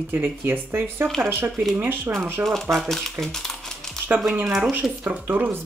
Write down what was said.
Теста и все хорошо перемешиваем уже лопаточкой, чтобы не нарушить структуру.